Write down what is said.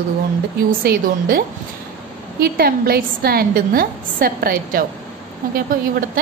Use ചെയ്തുകൊണ്ട് ഈ template സ്ട്രാൻഡിൽ നിന്ന് സെപ്പറേറ്റ് ആവും. ഓക്കെ, അപ്പോൾ ഇവിടുത്തെ